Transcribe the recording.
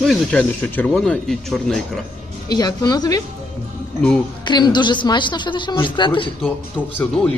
Ну і звичайно, що червона і чорна ікра. І як воно тобі? Ну, Крім дуже смачно, що ти ще можеш сказати? Коротше, то все одно.